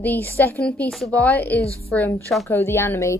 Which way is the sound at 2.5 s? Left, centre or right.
Left.